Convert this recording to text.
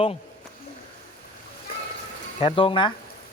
ง แขนตรงนะ